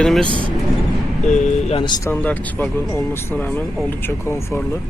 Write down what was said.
Trenimiz yani standart vagon olmasına rağmen oldukça konforlu.